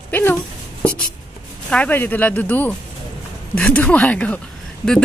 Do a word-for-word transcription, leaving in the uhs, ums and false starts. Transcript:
पिल्लू, काय पाहिजे तुला? दुधू, दुधू मागव, दुधू.